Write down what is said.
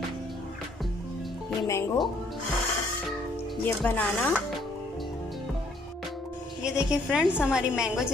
ये मैंगो, ये बनाना। ये देखिए फ्रेंड्स, हमारी मैंगो।